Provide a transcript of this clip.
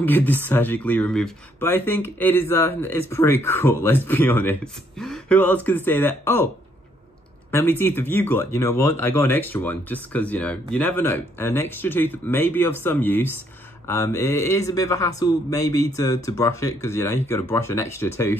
Get this surgically removed. But I think it's pretty cool, let's be honest. Who else can say that? Oh, how many teeth have you got? You know what? I got an extra one just because, you know, you never know. An extra tooth may be of some use. It is a bit of a hassle maybe to brush it because, you know, you've got to brush an extra tooth.